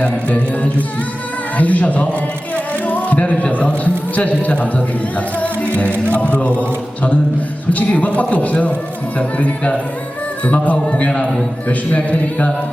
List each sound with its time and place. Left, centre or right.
0.0 s a man's voice: left
6.1 s a man's voice: left
6.6 s a sound: left
7.7 s a man's voice: left